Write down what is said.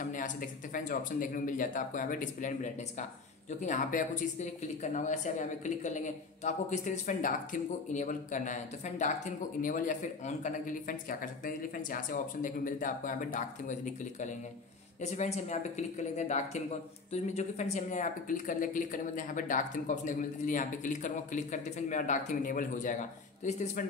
हमने यहाँ से देख सकते हैं फ्रेंड्स ऑप्शन देखने को मिल जाता है आपको यहाँ पे display and brightness का, जो कि यहाँ पे आपको इस तरह क्लिक करना होगा। ऐसे आप यहाँ पे क्लिक कर लेंगे तो आपको किस तरह से friend dark theme को इनेबल करना है। तो friend dark theme को इनेबल या फिर ऑन करने के लिए फ्रेंड्स क्या कर सकते हैं, फ्रेंड्स यहाँ से ऑप्शन देखने को मिलता है आपको यहाँ पे डार्क थीम को क्लिक कर लेंगे। जैसे फ्रेंड्स हम यहाँ पे क्लिक कर लेते हैं डार्क थीम को, तो इसमें जो कि फ्रेंड्स हमने यहाँ पे क्लिक कर लिया, क्लिक करने के बाद यहाँ पे डार्क थीम का ऑप्शन देखने को मिलता है। यहाँ पे क्लिक करूँगा, क्लिक करते फ्रेंड्स मेरा dark theme enable हो जाएगा। तो इस तरह से फ्रेंड।